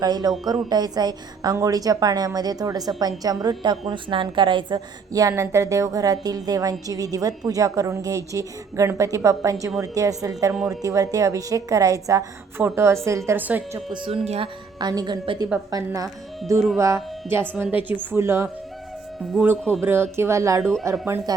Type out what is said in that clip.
सकाळी लवकर उठायचं आहे. आंघोळीच्या पाण्यामध्ये थोडंसं पंचामृत टाकून स्नान करायचं. यानंतर देवघरातील देवांची विधिवत पूजा करून घ्यायची. गणपती बाप्पांची मूर्ती असेल तर मूर्तीवरती अभिषेक करायचा. फोटो असेल तर स्वच्छ पुसून घ्या आणि गणपती बाप्पांना दुर्वा, जास्वंदाची फुलं, गूळ, खोबरं किंवा लाडू अर्पण करा.